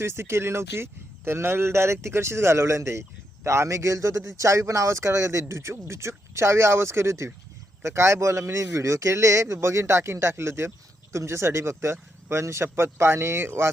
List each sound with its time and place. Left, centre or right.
0.0 s a man's voice: right
8.4 s a man's voice: right